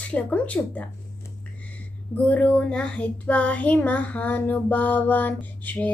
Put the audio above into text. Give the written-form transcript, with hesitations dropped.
శ్లోకం చూద్దాం. గురూన హిత్వా హి మహానుభావాన్.